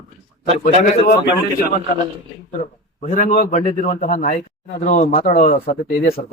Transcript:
ಬಹಿರಂಗವಾಗಿ ಬಂಡೆದ್ದಿರುವಂತಹ ನಾಯಕ ಏನಾದ್ರು ಮಾತಾಡೋ ಸಾಧ್ಯತೆ ಇದೆಯಾ ಸರ್?